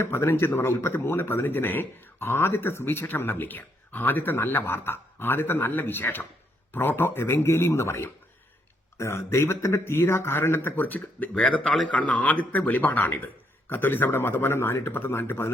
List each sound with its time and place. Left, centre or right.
0.0 s speech: left
11.3 s a man's voice: left